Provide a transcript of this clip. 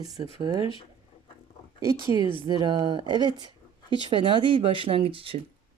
0 200 lira. Evet, hiç fena değil başlangıç için.